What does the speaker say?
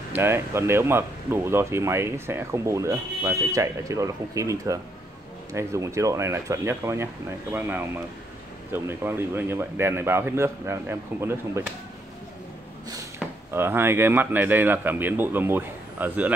Đấy, còn nếu mà đủ rồi thì máy sẽ không bù nữa và sẽ chạy ở chế độ là không khí bình thường. Đây, dùng chế độ này là chuẩn nhất các bác nhé. Đây, các bác nào mà dùng thì các bác lưu ý là như vậy. Đèn này báo hết nước, em không có nước trong bình. Ở hai cái mắt này đây là cảm biến bụi và mùi, ở giữa.